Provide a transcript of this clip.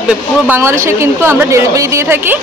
পুরো বাংলাদেশে কিন্তু আমরা ডেলিভারি দিয়ে থাকি।